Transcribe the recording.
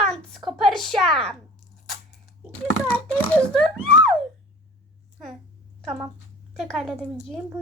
Bant koparışım. 2 saattir durmuyor. He, tamam. Tek halledebileceğim bu.